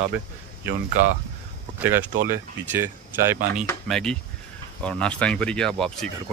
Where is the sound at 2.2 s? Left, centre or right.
Centre.